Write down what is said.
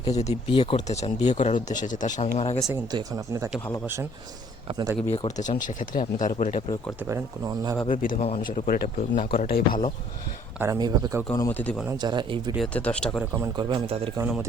যদি বিয়ে করতে চান, বিয়ে করার উদ্দেশ্যে যে তার স্বামী মারা গেছে কিন্তু এখন আপনি তাকে ভালোবাসেন, আপনি তাকে বিয়ে করতে চান, সেক্ষেত্রে আপনি তার উপর এটা প্রয়োগ করতে পারেন। কোনো অন্যায়ভাবে বিধবা মানুষের উপর এটা প্রয়োগ না করাটাই ভালো। আর আমি এভাবে কাউকে অনুমতি দিব না। যারা এই ভিডিওতে 10টা করে কমেন্ট করবে আমি তাদেরকে অনুমতি।